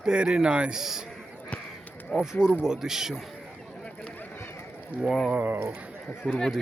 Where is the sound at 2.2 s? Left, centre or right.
Centre.